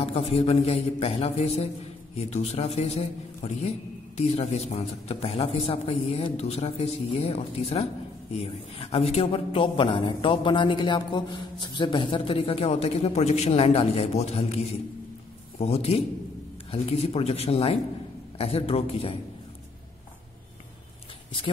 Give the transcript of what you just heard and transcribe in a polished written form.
आपका फेस बन गया है, ये पहला फेस है, ये दूसरा फेस है और ये तीसरा फेस मान सकते हो। पहला फेस आपका ये है, दूसरा फेस ये है और तीसरा ये है। अब इसके ऊपर टॉप बनाना है। टॉप बनाने के लिए आपको सबसे बेहतर तरीका क्या होता है कि इसमें प्रोजेक्शन लाइन डाली जाए, बहुत हल्की सी, बहुत ही हल्की सी प्रोजेक्शन लाइन ऐसे ड्रॉ की जाए। इसके